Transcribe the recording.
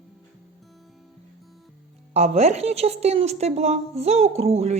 А верхню частину стебла заокруглюємо.